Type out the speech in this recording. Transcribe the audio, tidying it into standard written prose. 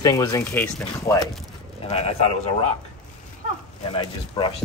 Thing was encased in clay, and I thought it was a rock. Huh. And I just brushed.